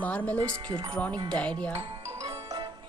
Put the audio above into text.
Marshmallows cure chronic diarrhea?